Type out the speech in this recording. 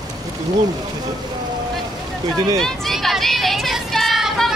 응원을 못해줘. 그 예전에 지금까지 네이처였습니다.